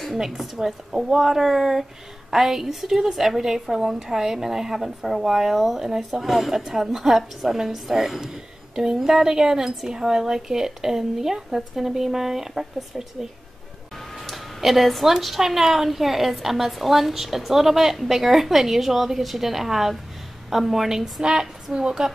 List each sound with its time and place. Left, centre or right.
0.2 s a woman's voice: centre
14.1 s a sound: centre
15.1 s a woman's voice: centre
21.2 s a woman's voice: right